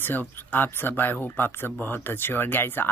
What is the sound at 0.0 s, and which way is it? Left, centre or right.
Speech, left.